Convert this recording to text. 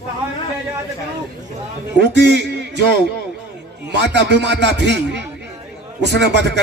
उनकी जो माता विमाता थी उसने वध कर।